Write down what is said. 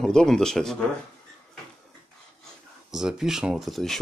Удобно дышать? Ну да. Запишем вот это еще.